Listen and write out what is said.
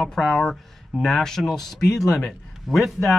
Per hour national speed limit. With that,